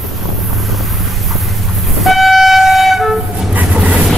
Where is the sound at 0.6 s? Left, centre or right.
Centre.